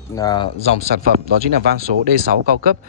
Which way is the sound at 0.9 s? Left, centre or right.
Right.